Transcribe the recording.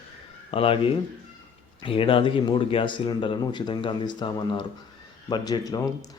అలాగే ఏడాదికి 3 గ్యాస్ సిలిండర్లను ఉచితంగా అందిస్తామన్నారు బడ్జెట్లో.